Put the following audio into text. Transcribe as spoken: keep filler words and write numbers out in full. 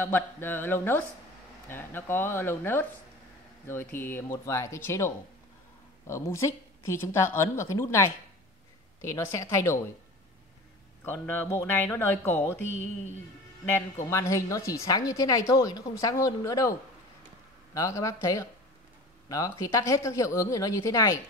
Bật uh, loudness. Đấy, nó có loudness rồi thì một vài cái chế độ uh, music, khi chúng ta ấn vào cái nút này thì nó sẽ thay đổi. Còn uh, bộ này nó đời cổ thì đèn của màn hình nó chỉ sáng như thế này thôi, nó không sáng hơn nữa đâu. Đó, các bác thấy không? Đó, khi tắt hết các hiệu ứng thì nó như thế này.